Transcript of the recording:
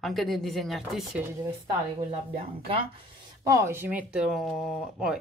Anche del disegno artistico ci deve stare quella bianca. Poi ci metto, poi.